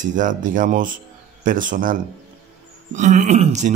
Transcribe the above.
Digamos, personal, sino